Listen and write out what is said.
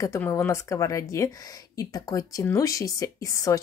Готовим его на сковороде и такой тянущийся и сочный.